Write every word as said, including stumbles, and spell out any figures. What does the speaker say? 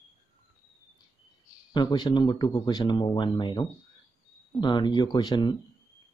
र question number टूको question number वानमा हेरौँ। यो question.